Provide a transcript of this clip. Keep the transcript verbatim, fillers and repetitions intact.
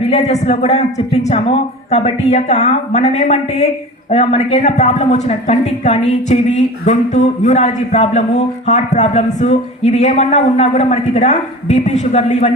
విలేజెస్లో కూడా చెప్పించాము. కాబట్టి ఈ యొక్క మనమేమంటే ఆ, మనకేదైనా ప్రాబ్లం వచ్చిన కంటికి కానీ, చెవి, గొంతు, neurology problem, heart problems, ఇవి ఏమన్నా ఉన్నా కూడా మనకి ఇక్కడ బీపీ, షుగర్లు ఇవన్నీ.